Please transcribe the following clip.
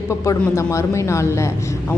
எழுப்பப்படும் அந்த மறுமை நாளில்.